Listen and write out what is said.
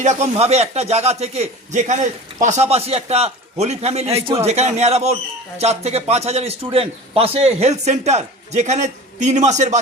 এরকমভাবে একটা জায়গা থেকে যেখানে পাশাপাশি একটা হোলি ফ্যামিলি স্কুল, যেখানে নিয়ার অ্যাবাউট 4 থেকে 5 হাজার স্টুডেন্ট, পাশে হেলথ সেন্টার যেখানে 3 মাসের।